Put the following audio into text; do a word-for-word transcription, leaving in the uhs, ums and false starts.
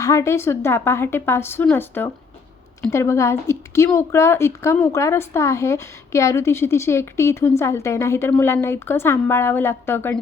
पहाटेसुद्धा पहाटेपासून असतं. तर बघा, आज इतकी मोकळा इतका मोकळा रस्ता आहे की आरू तिची तिची एकटी इथून चालते, नाहीतर मुलांना इतकं सांभाळावं लागतं.